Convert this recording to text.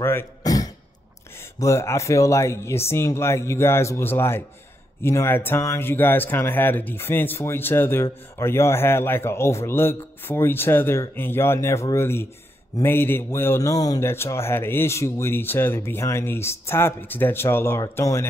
Right? But I feel like it seemed like you guys was like, you know, at times you guys kind of had a defense for each other, or y'all had like an overlook for each other, and y'all never really made it well known that y'all had an issue with each other behind these topics that y'all are throwing.